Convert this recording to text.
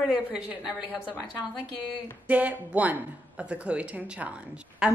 Really appreciate it and it really helps out my channel. Thank you. Day 1 of the Chloe Ting Challenge. I'm